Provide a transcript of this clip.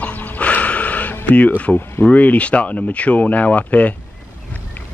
Beautiful. Really starting to mature now up here.